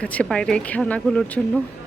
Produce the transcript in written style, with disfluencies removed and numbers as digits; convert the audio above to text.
আছে বাইরে এই খেলনাগুলোর জন্য।